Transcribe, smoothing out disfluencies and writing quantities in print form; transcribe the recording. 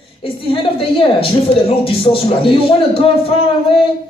It's the end of the year. Tu veux faire des longues distances sous la neige. You want to go far away?